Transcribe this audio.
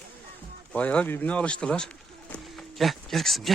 Bayağı birbirine alıştılar. Gel gel kızım gel.